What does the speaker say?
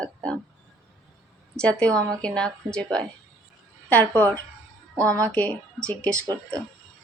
থাকতাম, যাতে ও আমাকে না খুঁজে পায়। তারপর ও আমাকে জিজ্ঞেস করতো।